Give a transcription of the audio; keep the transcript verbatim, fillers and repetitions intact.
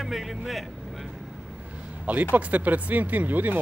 Ili ne. Ne. Ali ipak ste pred svim tim ljudima.